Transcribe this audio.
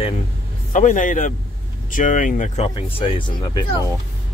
Then probably need a during the cropping season a bit more.